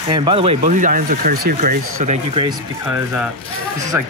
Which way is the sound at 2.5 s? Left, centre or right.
Centre.